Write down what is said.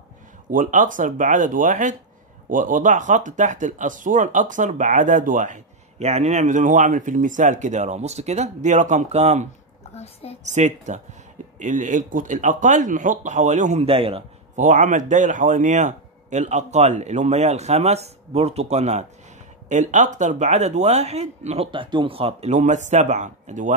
والأكثر بعدد واحد، وضع خط تحت الصورة الأكثر بعدد واحد. يعني نعمل زي ما هو عامل في المثال كده يا رام. بص كده، دي رقم كام؟ 6. الأقل نحط حواليهم دايرة، فهو عمل دايرة حوالين إيه؟ الأقل اللي هم إيه؟ الخمس برتقانات. الأكثر بعدد واحد نحط تحتهم خط اللي هم السبعة. ادي.